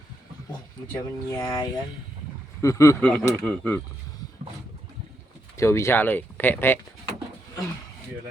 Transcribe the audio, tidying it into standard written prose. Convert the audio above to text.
โอ้มันจะมันยายกัน โชว์วิชาเลย แพะแพะ